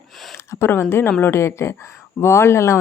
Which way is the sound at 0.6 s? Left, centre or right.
Left.